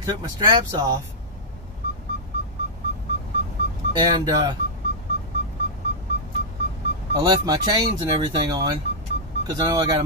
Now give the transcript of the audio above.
Took my straps off, and I left my chains and everything on because I know I got to